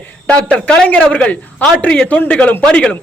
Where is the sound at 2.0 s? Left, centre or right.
Left.